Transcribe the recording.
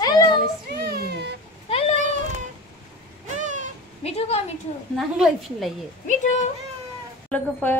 मालाय स्रि। हेल' मिथु खा मिथु। नांलायफिनलायो। मिथु। लोगोफोर।